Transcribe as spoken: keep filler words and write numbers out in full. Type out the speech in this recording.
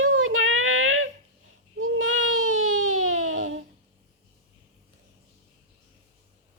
นะ นี่แน่